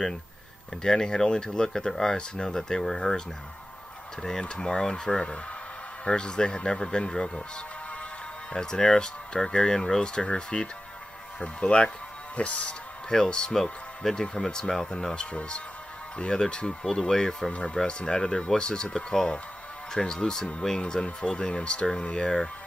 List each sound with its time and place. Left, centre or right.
0.8 s speech: centre
8.5 s speech: centre; by 12.7 s left
13.1 s speech: centre
15.1 s speech: left